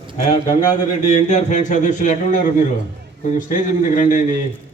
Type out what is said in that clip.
అయ్యా గంగాధర్ రెడ్డి ఎన్టీఆర్ ఫ్యాన్స్ అధ్యక్షులు ఎక్కడున్నారు మీరు? కొంచెం స్టేజ్ మీదకి రండి అండి.